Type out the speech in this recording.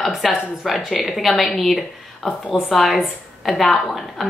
Obsessed with this red shade. I think I might need a full size of that one.